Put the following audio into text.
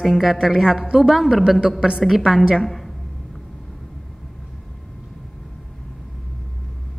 Sehingga terlihat lubang berbentuk persegi panjang.